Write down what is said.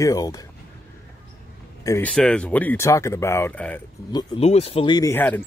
Killed. And he says, what are you talking about? Louis Falini had an